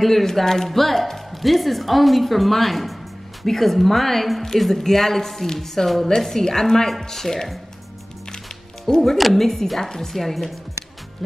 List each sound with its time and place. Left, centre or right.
0.0 s a woman's voice: centre
8.9 s speech: centre
9.2 s a woman's voice: centre